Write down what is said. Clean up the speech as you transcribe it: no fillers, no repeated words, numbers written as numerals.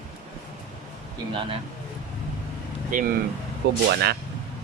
จิ้มแล้วนะ จิ้มผู้บวชนะ